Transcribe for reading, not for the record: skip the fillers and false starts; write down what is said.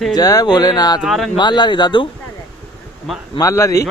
जय भोलेनाथ। मालारी दादू, मालारी।